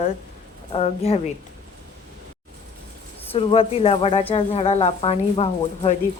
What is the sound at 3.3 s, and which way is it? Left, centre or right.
Speech, centre.